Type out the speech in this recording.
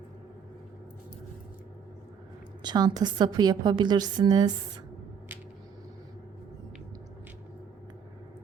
Çanta sapı yapabilirsiniz.